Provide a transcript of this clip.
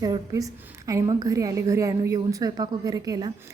शेवट पीस. आणि मग घरी आले. घरी आणून येऊन स्वयंपाक वगैरे केला.